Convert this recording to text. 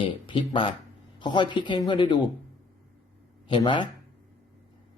พลิกมาค่อยๆพลิกให้เพื่อนได้ดู เห็นไหม